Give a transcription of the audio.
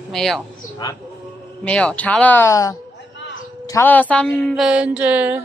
没有。啊？没有，查了三分之。